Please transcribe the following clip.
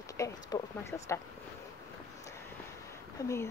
It, but with my sister. I mean,